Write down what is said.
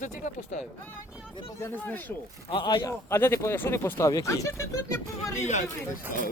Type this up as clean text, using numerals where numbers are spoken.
Мотоцикла поставив? Я не знайшов. А де ти що ти поставив? Які? Ти тут не поварив.